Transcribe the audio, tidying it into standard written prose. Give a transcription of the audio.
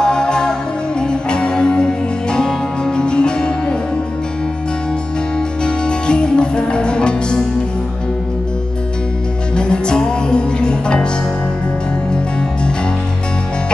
Keep me from sinking when the tide creeps in.